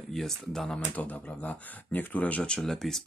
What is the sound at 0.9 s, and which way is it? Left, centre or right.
Speech, left.